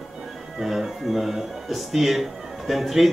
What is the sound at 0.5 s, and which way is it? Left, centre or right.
Speech, centre.